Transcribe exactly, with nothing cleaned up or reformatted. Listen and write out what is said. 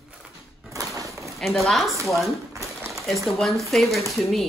And the last one is the one favorite to me.